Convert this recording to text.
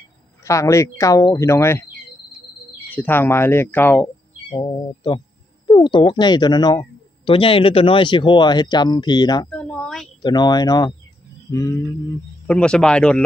ທາງເລກ 9 ພີ່ນ້ອງເອີຍ ຊິທາງໝາຍເລກ 9. ໂອ້ ໂຕ ປູ້ ໂຕບັກໃຫຍ່ໂຕນັ້ນເນາະ. ໂຕໃຫຍ່ຫຼືໂຕນ້ອຍ ຊິຄົວເຮັດຈ້ຳຜີນະ? ໂຕນ້ອຍ. ໂຕນ້ອຍເນາະ. ເພິ່ນບໍ່ສະບາຍດົນ.